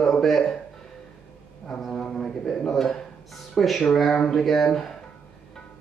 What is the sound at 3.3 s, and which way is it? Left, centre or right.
Speech, centre.